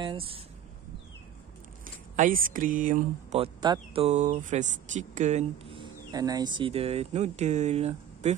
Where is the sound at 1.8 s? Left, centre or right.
Right.